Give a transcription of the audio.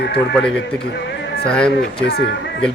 తోడ్పడే వ్యక్తికి సహాయం చేసి.